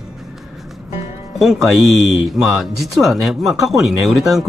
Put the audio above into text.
今回、まあ実はね、まあ過去にね、ウレタン